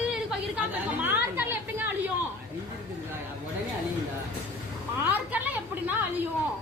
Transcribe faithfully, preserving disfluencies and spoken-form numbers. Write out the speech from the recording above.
இருக்காம இருக்கும். மார்க்கர்ல எப்படிங்க அழியும்? அழிஞ்சிருக்குதுக்கா, உடனே அழியுங்களா? மார்க்கர்ல எப்படின்னா அழியும்?